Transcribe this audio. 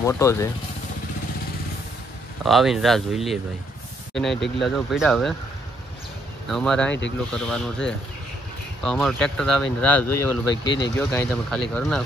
મોટો છે. આવીને રાહ જોઈ લઈએ ભાઈ. એના ઢીગલા જો પડ્યા. હવે અમારે અહીં ઢીગલો કરવાનો છે, તો અમારું ટ્રેક્ટર આવીને રાહ જોઈએ. ઓલો ભાઈ કહીને ગયો કે અહીં તમે ખાલી કરી નાખો.